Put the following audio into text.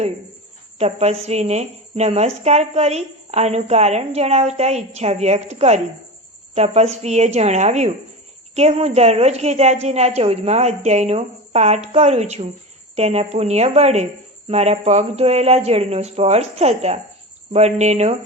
તપસ્વીને નમસ્કાર કરી આનું કારણ જણાવતા ઈચ્છા વ્યક્ત કરી. તપસ્વીએ જણાવ્યું કે હું દરરોજ ગીતાજીના 14મા અધ્યાયનો પાઠ કરું છું. તેના પુણ્ય બળે મારા પગ ધોયેલા જળનો સ્પર્શ થતાં બંનેનો.